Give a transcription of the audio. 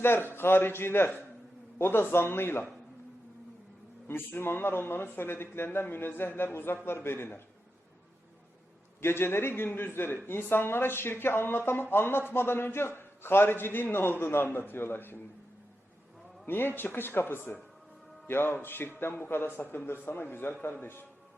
Hariciler. O da zannıyla. Müslümanlar onların söylediklerinden münezzehler, uzaklar, beriler. Geceleri gündüzleri insanlara şirki anlatmadan önce hariciliğin ne olduğunu anlatıyorlar şimdi. Niye? Çıkış kapısı. Ya şirkten bu kadar sakındırsana güzel kardeş.